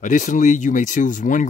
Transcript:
Additionally, you may choose one